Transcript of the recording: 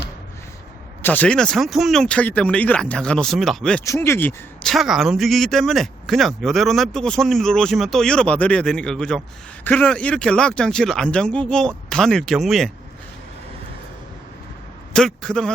자, 저희는 상품용 차기 때문에 이걸 안 잠가 놓습니다. 왜? 충격이 차가 안 움직이기 때문에 그냥 이대로 놔두고 손님들 오시면 또 열어봐 드려야 되니까, 그죠? 그러나 이렇게 락 장치를 안 잠그고 다닐 경우에 덜크덩.